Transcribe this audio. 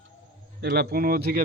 এগুলা 15 থেকে।